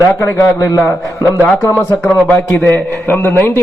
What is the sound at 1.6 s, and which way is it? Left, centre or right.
A man's voice, left.